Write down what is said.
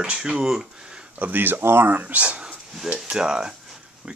Two of these arms that we